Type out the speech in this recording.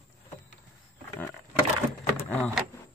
Alright.